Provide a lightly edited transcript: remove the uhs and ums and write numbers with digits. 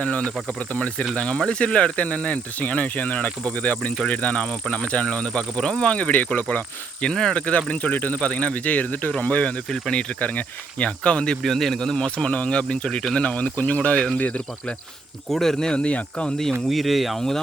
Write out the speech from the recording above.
சேனலில் வந்து பார்க்க போகிறது மலைசீரியல் தாங்க. மலைசீரியல் அடுத்து என்னென்ன இன்ட்ரெஸ்டிங்கான விஷயம் வந்து நடக்க போகுது அப்படின்னு சொல்லிட்டு தான் நாம இப்போ நம்ம சேனலில் வந்து பார்க்க போகிறோம். வாங்க வீடியோக்குள்ளே போகலாம். என்ன நடக்குது அப்படின்னு சொல்லிட்டு வந்து பார்த்தீங்கன்னா, விஜய் இருந்துட்டு ரொம்பவே வந்து ஃபீல் பண்ணிட்டு இருக்காருங்க. என் அக்கா வந்து இப்படி வந்து எனக்கு வந்து மோசம் பண்ணுவாங்க அப்படின்னு சொல்லிட்டு வந்து நான் வந்து கொஞ்சம் கூட வந்து எதிர்பார்க்கல. கூட இருந்தே வந்து என் அக்கா வந்து என் உயிர், அவங்க தான்.